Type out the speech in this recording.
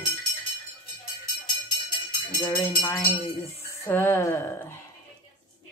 Very nice.